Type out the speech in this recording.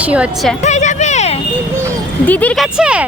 হচ্ছে। কোথায় যাবে? দিদির কাছে?